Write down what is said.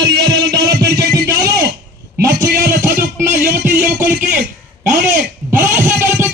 ఏరియాలను development చేయడం కాదు, మత్స్యకారులు చదువుకున్న యువతి యువకులకి ఏమంటే భరోసా.